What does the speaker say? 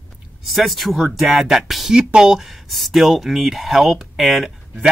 Says to her dad that people still need help, and